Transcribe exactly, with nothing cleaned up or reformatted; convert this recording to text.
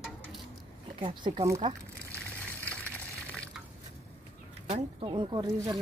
Capsicum का, तो उनको रीजन।